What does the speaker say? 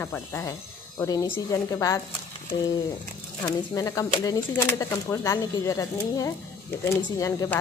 पड़ता है। और रेनी सीजन के बाद हम इसमें ना रेनी सीजन में तो कंपोस्ट डालने की ज़रूरत नहीं है। रेनी सीजन के बाद।